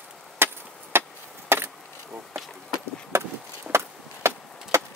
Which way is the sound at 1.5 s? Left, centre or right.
Right.